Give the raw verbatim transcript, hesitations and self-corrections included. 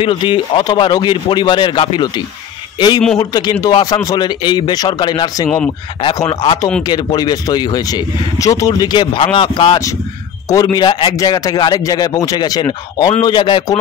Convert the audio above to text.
গাফিলতি অথবা রোগীর পরিবারের গাফিলতি। এই মুহূর্তে কিন্তু আসানসোলের এই বেসরকারি নার্সিংহোম এখন আতঙ্কের পরিবেশ তৈরি হয়েছে। চতুর্দিকে ভাঙা কাজ, কর্মীরা এক জায়গা থেকে আরেক জায়গায় পৌঁছে গেছেন, অন্য জায়গায় কোনো।